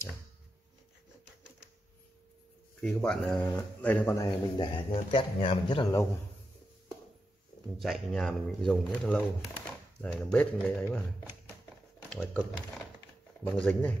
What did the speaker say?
Khi các bạn đây là con này mình để test ở nhà mình rất là lâu, mình chạy ở nhà mình dùng rất là lâu. Đây là bết cái ấy vào này, rồi cực bằng dính này.